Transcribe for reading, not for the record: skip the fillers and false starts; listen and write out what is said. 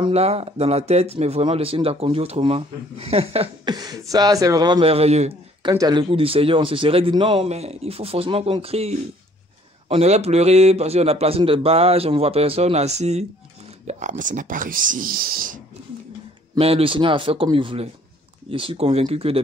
Là dans la tête, mais vraiment le Seigneur nous a conduit autrement. Ça, c'est vraiment merveilleux. Quand tu as l'écoute du Seigneur, on se serait dit non, mais il faut forcément qu'on crie. On aurait pleuré parce qu'on a placé des bâches, on ne voit personne assis. Ah, mais ça n'a pas réussi. Mais le Seigneur a fait comme il voulait. Je suis convaincu que des